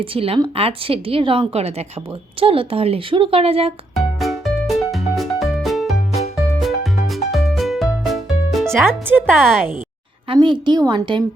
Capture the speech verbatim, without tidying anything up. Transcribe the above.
ছিলাম, আজ সেটি রং করা দেখাবো। চলো তাহলে শুরু করা যাক। যাচ্ছে তাই। আমি একটি ওয়ান টাইম।